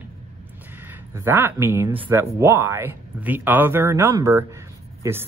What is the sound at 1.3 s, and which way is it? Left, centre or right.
Speech, centre.